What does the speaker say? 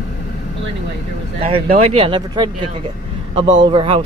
Well, anyway, there was that. I have no idea. I never tried to kick a ball over a house.